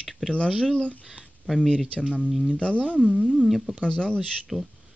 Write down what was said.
Приложила, померить она мне не дала. Мне показалось, что